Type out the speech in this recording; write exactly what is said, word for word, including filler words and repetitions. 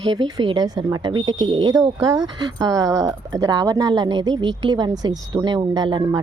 Heavy feeders అనమాట. వీటికి ఏదో ఒక ద్రావణాలు అనేది వీక్లీ వన్స్ ఇస్తూనే ఉండాలన్నమాట.